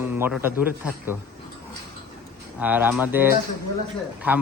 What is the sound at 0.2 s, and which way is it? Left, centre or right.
Speech, centre.